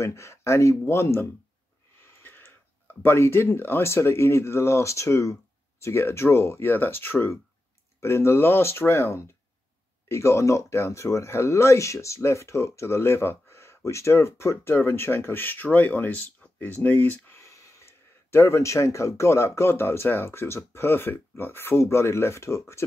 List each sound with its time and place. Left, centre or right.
0.0 s speech: left
2.2 s speech: left
17.4 s speech: left